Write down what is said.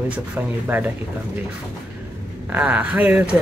Waweze kufanya ibada kikamilifu. Hayo yote.